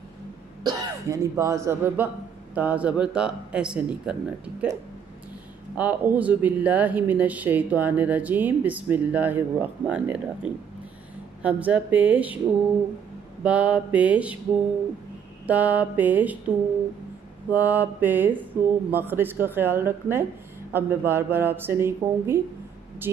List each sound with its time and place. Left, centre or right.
0.7 s speech: centre
5.8 s speech: centre
13.4 s speech: centre
15.4 s speech: centre